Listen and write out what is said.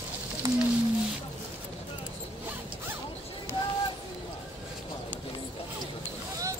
うん。